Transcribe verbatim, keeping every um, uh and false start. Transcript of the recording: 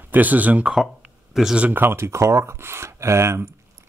This is in Cor- this is in County Cork. Um,